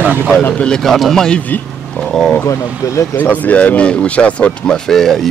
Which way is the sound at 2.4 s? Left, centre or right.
Left.